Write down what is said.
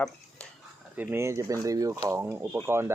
คลิปนี้จะเป็นรีวิวของอุปกรณ์